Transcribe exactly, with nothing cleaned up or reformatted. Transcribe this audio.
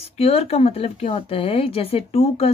Square का मतलब क्या होता है, जैसे टू का।